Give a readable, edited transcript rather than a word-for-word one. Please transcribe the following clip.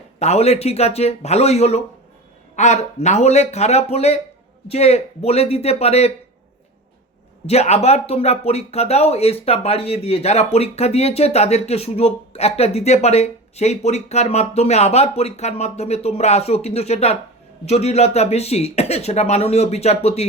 তাহলে ঠিক আছে, ভালোই হলো। আর না হলে খারাপ হলে যে বলে দিতে পারে যে আবার তোমরা পরীক্ষা দাও, এজটা বাড়িয়ে দিয়ে, যারা পরীক্ষা দিয়েছে তাদেরকে সুযোগ একটা দিতে পারে, সেই পরীক্ষার মাধ্যমে আবার পরীক্ষার মাধ্যমে তোমরা আসো, কিন্তু সেটার জটিলতা বেশি, সেটা মাননীয় বিচারপতি।